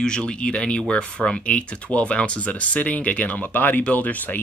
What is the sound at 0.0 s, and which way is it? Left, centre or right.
Speech, centre.